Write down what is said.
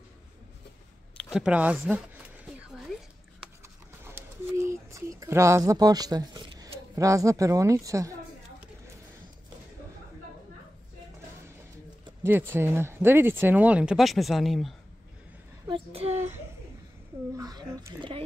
To je prazna. Prazna pošta je. Prazna peronica. Gdje je cena? Daj vidi cenu, molim te, baš me zanima.